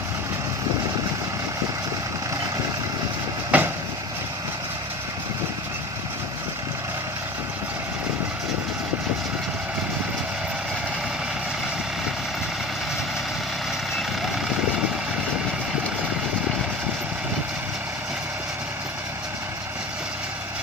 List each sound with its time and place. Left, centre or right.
3.5 s vehicle: centre